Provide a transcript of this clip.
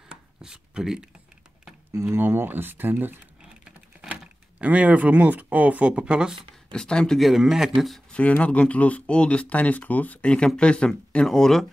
It's pretty normal and standard. And when you have removed all four propellers, it's time to get a magnet so you're not going to lose all these tiny screws, and you can place them in order.